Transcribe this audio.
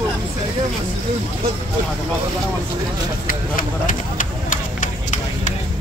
गरम गरम।